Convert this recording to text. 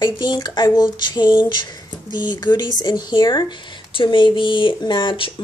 I think I will change the goodies in here to maybe match.